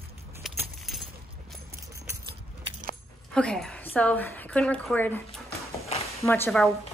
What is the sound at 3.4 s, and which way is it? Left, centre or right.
A woman's voice, centre.